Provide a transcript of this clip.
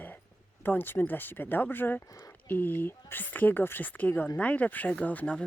Bądźmy dla siebie dobrzy i wszystkiego, wszystkiego najlepszego w nowym